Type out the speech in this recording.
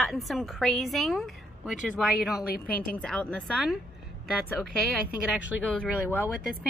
Gotten some crazing, which is why you don't leave paintings out in the sun. That's okay. I think it actually goes really well with this painting.